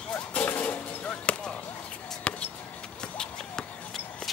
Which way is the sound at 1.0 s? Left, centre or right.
Left.